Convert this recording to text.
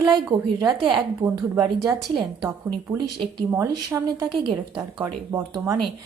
জুলাই গভীর রাতে এক বন্ধুর বাড়ি যাচ্ছিলেন, তখনই পুলিশ একটি মলের সামনে তাকে গ্রেফতার করে। বর্তমানে